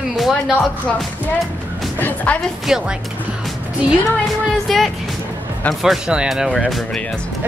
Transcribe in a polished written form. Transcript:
More, not across yet, because I have a feeling. Do you know where anyone is, Derek? Unfortunately, I know where everybody is.